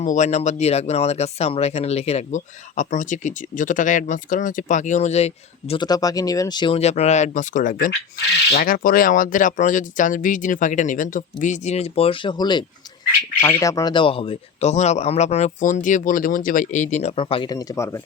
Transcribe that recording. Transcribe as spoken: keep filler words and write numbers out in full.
Mobile number দিয়ে রাখবেন আমাদের কাছে, আমরা এখানে লিখে রাখবো। আপনার হচ্ছে কিছু যত টাকা অ্যাডভান্স করেন, হচ্ছে পাখি অনুযায়ী যতটা পাখি নেবেন সে অনুযায়ী আপনারা অ্যাডভান্স করে রাখবেন। রাখার পরে আমাদের আপনারা যদি চান বিশ দিনের পাখিটা নেবেন, তো বিশ দিনের বয়সে হলে পাখিটা আপনারা দেওয়া হবে। তখন আমরা আপনারা ফোন দিয়ে বলে দেবো যে ভাই এই দিন আপনার পাখিটা নিতে পারবেন।